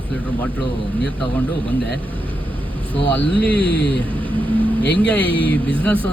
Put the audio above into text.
Litre bottle ನೀರು ತಗೊಂಡು ಬಂದೆ. ಸೊ ಅಲ್ಲಿ ಹೆಂಗೆ ಈ ಬಿಸ್ನೆಸ್.